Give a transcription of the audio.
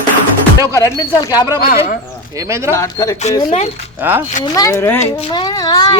ఒక 2 నిమిషాలు కెమెరా బంద్ చేయి. ఏమైందిరా? నాటకాలు ఎక్కువ చేస్తున్నావు. ఆ? ఏమైనా?